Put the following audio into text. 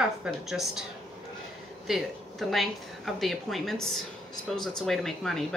But it just, the length of the appointments, I suppose it's a way to make money.